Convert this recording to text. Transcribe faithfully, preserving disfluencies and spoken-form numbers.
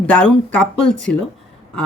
দারুণ কাপল ছিল।